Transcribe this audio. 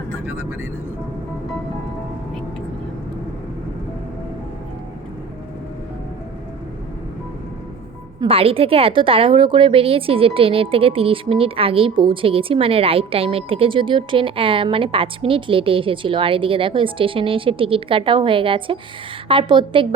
তাকাতে পারি না আমি। বাড়ি থেকে এত তাড়াহুড়ো করে বেরিয়েছি যে ট্রেনের থেকে 30 মিনিট আগেই পৌঁছে গেছি, মানে রাইট টাইমের থেকে, যদিও ট্রেন মানে 5 মিনিট লেটে এসেছিলো। আর এদিকে দেখো স্টেশনে এসে টিকিট কাটাও হয়ে গেছে। আর প্রত্যেক